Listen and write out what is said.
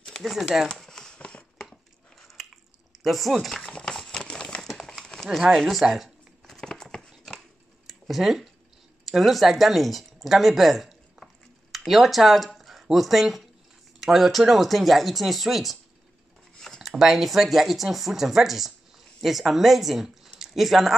This is the fruit. This is how it looks like. You see? It looks like gummy bear. Your child will think, or your children will think they are eating sweet, but in effect they are eating fruits and veggies. It's amazing. If you're an